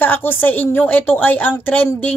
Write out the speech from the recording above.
Ako sa inyo, ito ay ang trending.